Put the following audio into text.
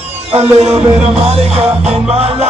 A little bit of Monica in my life.